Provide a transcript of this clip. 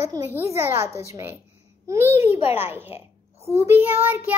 नहीं जरा तुझ में, नीरी बड़ाई है, खूबी है और क्या।